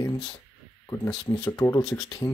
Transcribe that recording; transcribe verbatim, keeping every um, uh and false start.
Goodness me, so total sixteen.